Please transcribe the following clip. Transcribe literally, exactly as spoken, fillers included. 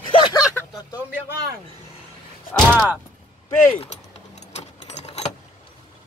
Oto biar bang. Ah, P.